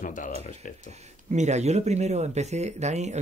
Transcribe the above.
Notado al respecto? Mira, yo lo primero empecé, Dani,